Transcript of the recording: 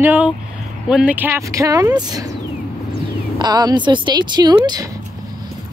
Know when the calf comes. So stay tuned.